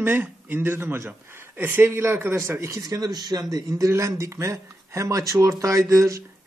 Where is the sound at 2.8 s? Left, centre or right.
Right.